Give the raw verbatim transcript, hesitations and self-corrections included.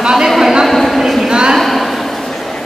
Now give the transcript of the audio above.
많은 관람 부탁드립니다.